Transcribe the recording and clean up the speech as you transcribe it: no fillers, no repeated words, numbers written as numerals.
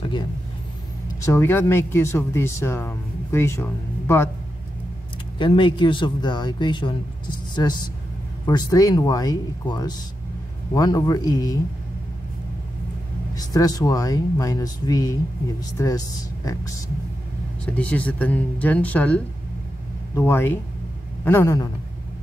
Again. So we cannot make use of this equation, but can make use of the equation stress for strain Y equals 1 over E stress Y minus V, we have stress X. So this is the tangential, the Y. No.